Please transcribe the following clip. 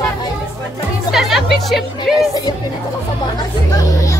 Stand up, picture, please.